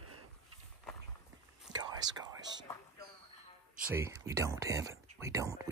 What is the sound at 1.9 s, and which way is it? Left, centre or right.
Speech, centre.